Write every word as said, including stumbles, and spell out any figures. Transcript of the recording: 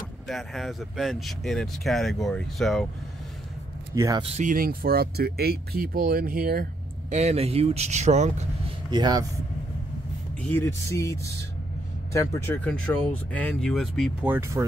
that has a bench in its category. So you have seating for up to eight people in here and a huge trunk. You have heated seats, temperature controls, and U S B port for